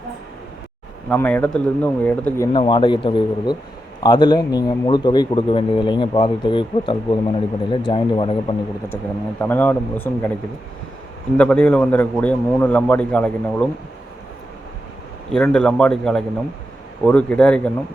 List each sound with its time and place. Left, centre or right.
1.1 s speech: centre
2.5 s a man's voice: left
9.4 s speech: centre
11.3 s a man's voice: centre
15.3 s a man's voice: centre